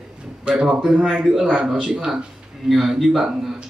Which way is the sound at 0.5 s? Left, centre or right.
Right.